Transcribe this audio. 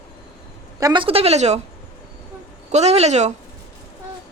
Pampers কোথায় ফেলেছো? কোথায় ফেলেছো?